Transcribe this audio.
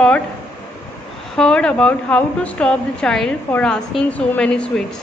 Heard about how to stop the child for asking so many sweets.